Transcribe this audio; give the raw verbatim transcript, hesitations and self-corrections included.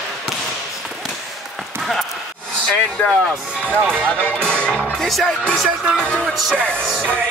And um, No, I don't want to. This has this has nothing to do with sex.